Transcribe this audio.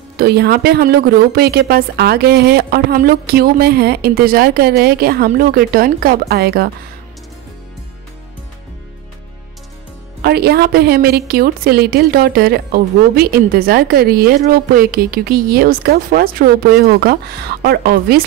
तो यहाँ पे हम लोग रोपवे के पास आ गए हैं और हम लोग क्यू में हैं, इंतज़ार कर रहे हैं कि हम लोग का टर्न कब आएगा। और यहाँ पे है मेरी क्यूट सी लिटिल डॉटर और वो भी इंतज़ार कर रही है रोपवे की, क्योंकि ये उसका फर्स्ट रोपवे होगा और ऑब्वियसली।